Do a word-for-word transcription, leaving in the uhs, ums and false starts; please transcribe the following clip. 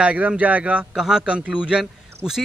Diagram जाएगा, कहाँ conclusion, उसी।